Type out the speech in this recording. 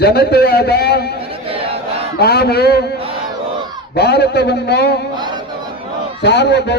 ಜನತೆಯಾದ ನಾವು ಭಾರತವನ್ನು ಸಾರ್ವಭೌಮ.